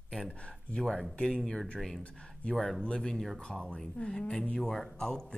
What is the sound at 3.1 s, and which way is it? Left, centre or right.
Speech, centre.